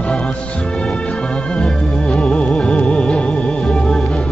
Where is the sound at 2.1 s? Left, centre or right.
Centre.